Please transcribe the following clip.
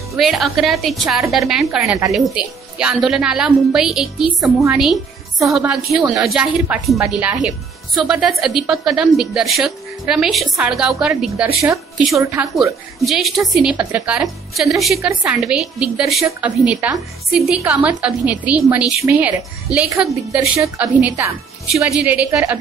वेळ 11 ते 4 दरम्यान करण्यात आले होते. या आंदोलनाला मुंबई एकी समूहाने सहभाग घेऊन जाहीर पाठिंबा दिला आहे. सोबतच दीपक कदम दिग्दर्शक, रमेश साळगावकर दिग्दर्शक, किशोर ठाकूर ज्येष्ठ सिने पत्रकार, चंद्रशेखर सांडवे दिग्दर्शक अभिनेता, सिद्धी कामत अभिनेत्री, मनीष मेहर लेखक दिग्दर्शक अभिनेता, शिवाजी रेडेकर.